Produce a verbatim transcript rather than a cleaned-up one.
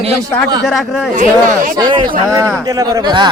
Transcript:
ताट जरा. हा.